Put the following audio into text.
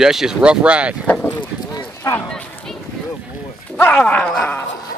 That's just rough ride. Good boy. Good boy.